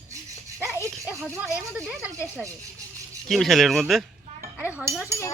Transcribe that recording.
এই হজমা এর মধ্যে দে, তাহলে টেস্ট লাগবে। কি মিশালে এর মধ্যে? আরে হজমার সঙ্গে।